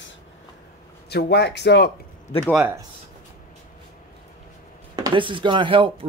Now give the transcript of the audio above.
To wax up the glass. This is going to help